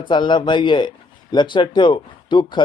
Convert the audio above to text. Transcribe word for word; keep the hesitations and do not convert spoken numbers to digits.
चालणार नाहीये, लक्षात ठेव तू.